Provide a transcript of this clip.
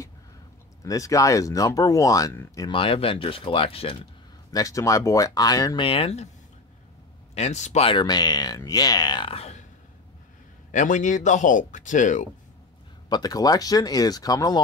And this guy is number 1 in my Avengers collection. Next to my boy Iron Man and Spider-Man. Yeah. And we need the Hulk, too. But the collection is coming along.